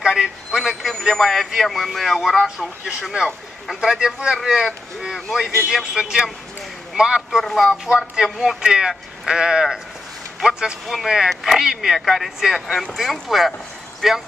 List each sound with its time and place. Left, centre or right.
0.0 s a sound: centre
0.8 s a sound: centre
1.6 s speech: centre
3.8 s speech: centre
7.2 s speech: centre
11.2 s speech: centre